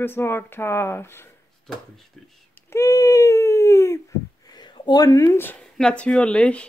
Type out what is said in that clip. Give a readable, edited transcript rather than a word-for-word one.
Besorgt hast. Ist doch richtig. Lieb. Und natürlich.